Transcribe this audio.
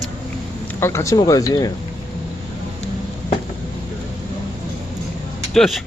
아, 같이 먹어야지. 자식.